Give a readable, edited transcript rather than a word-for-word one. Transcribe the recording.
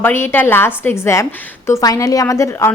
সবারই এটা last exam. তো ফাইনালি আমাদের।